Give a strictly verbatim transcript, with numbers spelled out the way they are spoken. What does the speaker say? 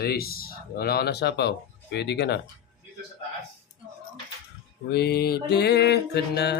Guys, wala ka na sapaw. Pwede ka na. Dito sa taas? Pwede ka na.